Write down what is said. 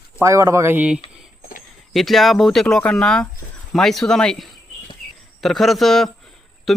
पायवाट बघा ही. इथल्या बहुतेक लोकांना माहीतसुद्धा नाही. तर खरंच.